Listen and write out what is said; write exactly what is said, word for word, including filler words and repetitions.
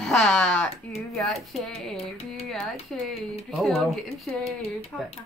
You got shaved, you got shaved, you're still Oh, well. getting shaved.